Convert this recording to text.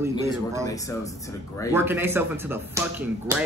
Live, bro. Working themselves into the grave. Working themselves into the fucking grave.